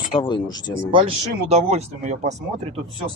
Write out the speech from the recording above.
Вынуждены. С большим удовольствием ее посмотрит. Тут все.